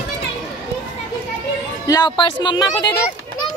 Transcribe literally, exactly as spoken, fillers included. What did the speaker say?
लाओ पर्स मम्मा को दे दो।